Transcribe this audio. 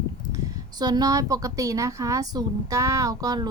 ส่วนนอยปกตินะคะ 09 ก็หลุด